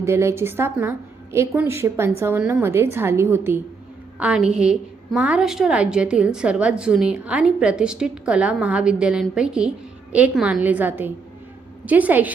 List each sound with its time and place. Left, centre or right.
0.0 s a woman's voice: centre